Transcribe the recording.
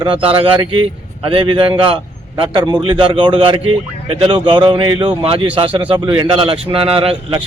అరుణతార గారికి, అదేవిధంగా డాక్టర్ మురళీధర్ గౌడ్ గారికి, పెద్దలు గౌరవనీయులు మాజీ శాసనసభ్యులు ఎండల లక్ష్మీనారాయణ.